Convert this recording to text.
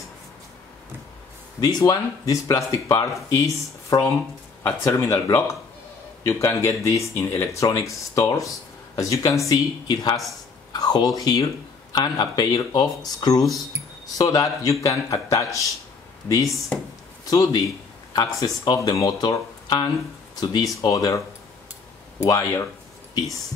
This one, this plastic part, is from a terminal block. You can get this in electronics stores. As you can see, it has a hole here and a pair of screws so that you can attach this to the axis of the motor and to this other wire piece.